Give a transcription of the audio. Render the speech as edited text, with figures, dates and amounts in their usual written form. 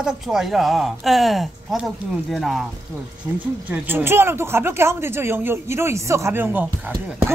바닥추 아니라. 예. 바닥 주면 되나? 또 중충 저 중충하려면 또 가볍게 하면 되죠. 1호 있어, 가벼운 거. 가벼워.